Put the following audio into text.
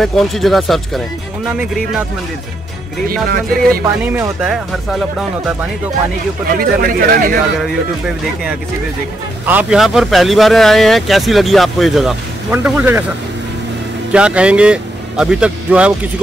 कौन सी जगह सर्च करें? ऊना में गरीबनाथ मंदिर से। गरीबनाथ मंदिर ये पानी में होता है, हर साल अप डाउन होता है पानी, तो पानी के ऊपर पिक्चर लगी रहती है। अगर यूट्यूब पे भी देखें या किसी पे भी देखें। आप यहाँ पर पहली बार आए हैं, कैसी लगी आपको ये जगह? वंडरफुल जगह सर। क्या कहेंगे, अभी तक जो है वो किसी को